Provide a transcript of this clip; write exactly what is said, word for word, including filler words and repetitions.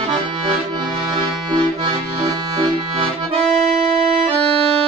(no speech)